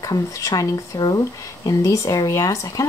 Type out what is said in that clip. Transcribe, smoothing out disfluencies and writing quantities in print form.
Come shining through in these areas. I kind